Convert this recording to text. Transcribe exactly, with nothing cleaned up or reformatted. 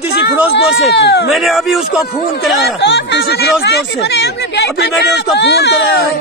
DC Firozpur से मैंने अभी उसको फोन कराया, डीसी फिरोजपुर से अभी मैंने उसको फोन कराया है।